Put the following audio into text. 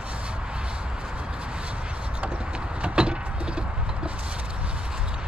(no speech)